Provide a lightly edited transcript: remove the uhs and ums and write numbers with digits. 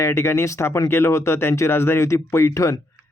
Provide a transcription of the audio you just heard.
या ठिकाणी स्थापन केलं होतं. त्यांची राजधानी होती पैठण.